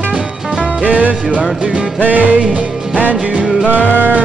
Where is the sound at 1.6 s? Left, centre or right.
Right.